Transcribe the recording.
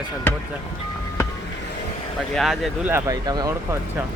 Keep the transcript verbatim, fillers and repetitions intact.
Station પહોંચ્યા. બાકી આજે દુલાભાઈ, તમે ઓળખો જ છો.